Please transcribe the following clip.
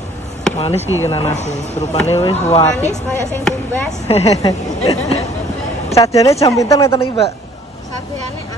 Manis iki nanas iki. Rupane wis apik. Manis kaya sing tumbas. Sajane jam pinten ngeten iki, Mbak? Sadeane.